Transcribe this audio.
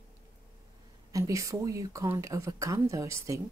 And before you can't overcome those things,